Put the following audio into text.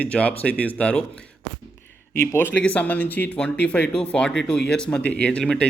Jobs అయితే ఇస్తారు. ఈ పోస్టులకి సంబంధించి 25 to 42 years మధ్య ఏజ్ లిమిట్.